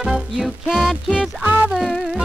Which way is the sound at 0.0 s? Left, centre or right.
Centre.